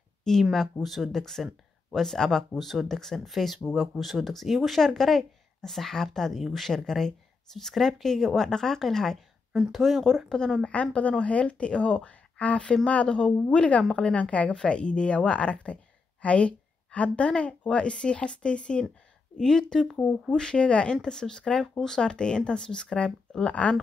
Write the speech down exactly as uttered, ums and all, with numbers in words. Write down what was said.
Iimaa kuu soo degsan, WhatsAppaa kuu soo degsan, Facebookaa kuu soo degsan. Iigu share garay asxaabtaada, iigu share garay. Subscribe-kayga waa dhaqaaqi lahay. Cuntooyin qurux badan oo macaan badan oo healthy ahoo caafimaad ahoo weligaa maqlinaan kaaga faa'iideeyaa, waa aragtay. Haye, haddana waa isii xastaysiin. YouTube wuu kuu sheegaa inta subscribe kuu saartay iyo intaan subscribe la-aan.